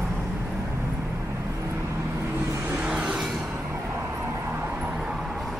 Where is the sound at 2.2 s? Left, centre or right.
Right.